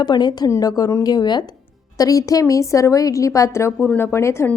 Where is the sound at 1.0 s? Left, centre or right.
Left.